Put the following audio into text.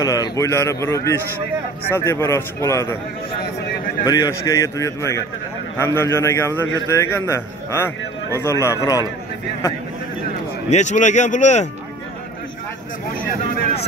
Bo'ylari 1.5 sal teparoq chiqib qoladi. 1 yoshga yetib yetmagan. Hamdamjon akamiz ham shu yerda ekanda, ha? Bozorlar qiroli. Nechi pul ekan puli?